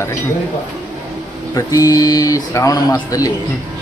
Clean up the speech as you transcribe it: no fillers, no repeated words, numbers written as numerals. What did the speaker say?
ಪ್ರತಿ ಶ್ರಾವಣ ಮಾಸದಲ್ಲಿ.